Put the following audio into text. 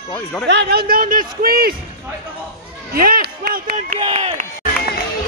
Well, he's got it. That under, squeeze! Yes, well done, James!